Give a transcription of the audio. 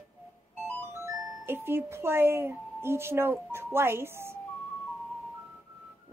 If you play each note twice,